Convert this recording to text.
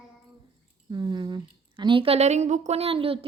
आणि ही colouring book कोणी आणली होती?